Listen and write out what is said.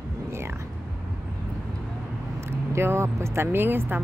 Ya. Yo pues también está.